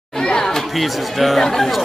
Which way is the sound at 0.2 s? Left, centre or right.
Centre.